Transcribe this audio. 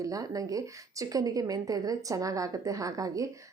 ನನಗೆ ಚಿಕನಿಗೆ ಮೆಂತ್ಯ ಇದ್ದರೆ ಚೆನ್ನಾಗಾಗುತ್ತೆ, ಹಾಗಾಗಿ.